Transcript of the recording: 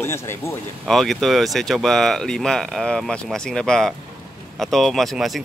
Punya 1.000 aja. Oh gitu, saya coba 5 masing-masing dah Pak. Atau masing-masing.